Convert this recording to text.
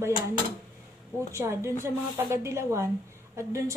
Bayani. Pucha, dun sa mga taga-Dilawan at dun sa